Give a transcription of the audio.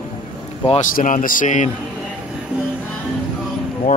Boston on the scene. More.